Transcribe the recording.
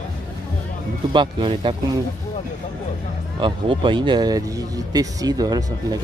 Muito bacana, ele tá com a roupa ainda é de tecido, olha só que legal.